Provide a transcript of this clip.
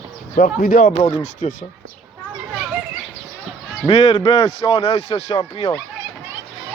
Bak bir daha alayım istiyorsan. 1, 5, 10, Eyşe şampiyon.